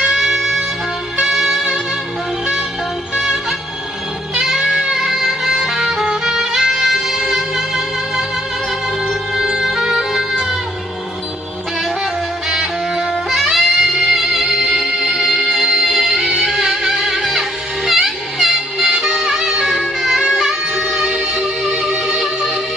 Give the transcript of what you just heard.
(no speech)